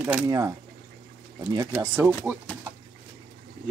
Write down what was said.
Da minha criação. Ui.